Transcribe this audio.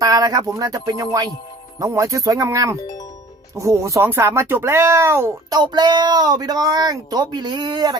ตานะครับผมน่าจะเป็นยังไงน้องหมวยสวยๆงามๆ โอ้โห2-3มาจบแล้วจบแล้วพี่น้องจบอีหลีนะ